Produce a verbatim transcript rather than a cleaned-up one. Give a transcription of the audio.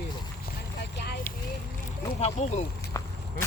มันเข้าใจเป็น ลูกผักบุ้ง